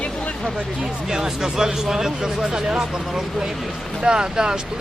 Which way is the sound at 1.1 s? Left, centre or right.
Centre.